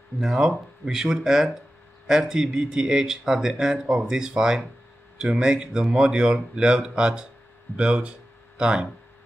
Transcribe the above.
Now we should add RTBTH at the end of this file to make the module load at boot time.